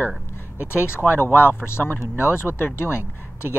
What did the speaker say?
It takes quite a while for someone who knows what they're doing to get.